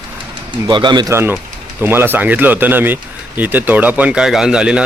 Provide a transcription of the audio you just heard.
बघा मित्रांनो, तुम्हाला सांगितलं होतं ना मी, इथे थोडा पण काय घाण झाली ना.